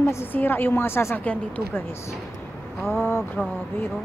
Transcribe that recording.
Masisira yung mga sasakyan dito, guys. Oh, grabe, oh.